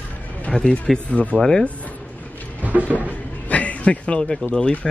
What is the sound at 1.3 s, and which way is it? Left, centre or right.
Speech, right.